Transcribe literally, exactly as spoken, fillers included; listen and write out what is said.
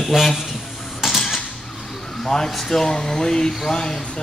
Left. Mike's still in the lead. Brian.